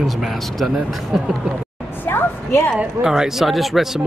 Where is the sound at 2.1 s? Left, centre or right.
Left.